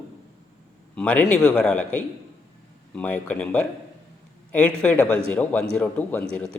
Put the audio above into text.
మరిన్ని వివరాలకై మా యొక్క నెంబర్ 8500102103.